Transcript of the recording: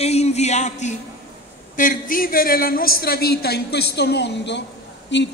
E inviati per vivere la nostra vita in questo mondo, in